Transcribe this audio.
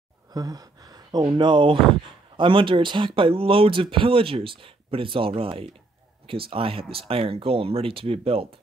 Oh no, I'm under attack by loads of pillagers, but it's alright, because I have this iron golem ready to be built.